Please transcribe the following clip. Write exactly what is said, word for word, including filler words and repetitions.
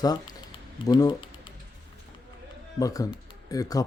Bunu bakın e,